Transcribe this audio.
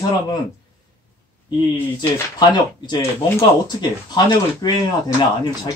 사람은 이 이제 반역, 이제 뭔가 어떻게 반역을 꾀해야 되냐, 아니면 자기.